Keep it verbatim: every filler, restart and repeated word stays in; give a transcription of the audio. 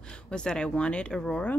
was that I wanted Aurora.